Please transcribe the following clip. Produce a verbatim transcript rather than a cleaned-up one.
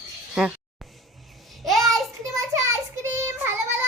হ্যাঁ। এ আইসক্রিম আছে, আইসক্রিম ভালো ভালো।